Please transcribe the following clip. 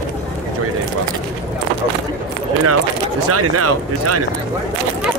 Enjoy your day as well. You know, you're shining now. You're shining.